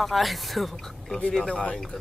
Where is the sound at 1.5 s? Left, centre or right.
Left.